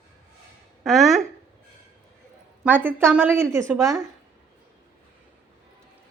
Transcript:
हां, मातीत कामाला गेली ती सुबा.